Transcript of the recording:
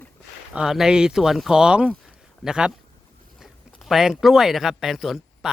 ในส่วนของนะครับ แปลงกล้วยนะครับ แปลงสวนป่า